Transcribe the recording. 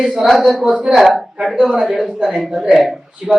ಸ್ವರಾಜ್ಯಕ್ಕೋಸ್ಕರ ಖಡ್ಗವನ್ನ ಜಳಗಿಸ್ತಾನೆ ಅಂತಂದ್ರೆ ಶಿವ.